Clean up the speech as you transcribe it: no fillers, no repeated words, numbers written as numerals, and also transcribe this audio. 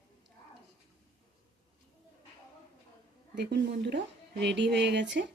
দেখুন বন্ধুরা, রেডি হয়ে গেছে।